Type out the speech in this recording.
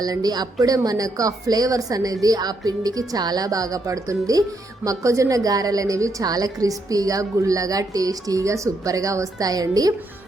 అప్పుడే మనకు ఆ ఫ్లేవర్స్ అనేది ఆ పిండికి చాలా బాగా పడుతుంది. మొక్కజొన్న గారెలు అనేవి చాలా క్రిస్పీగా, గుల్లగా, టేస్టీగా, సూపర్గా వస్తాయండి.